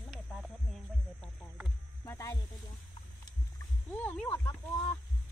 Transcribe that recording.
มันได้ปลาสดแมงบ่ได้ปลาตายดิ ปลาตายเลยตัวเดียว โอ้ มีหอดปลาคอ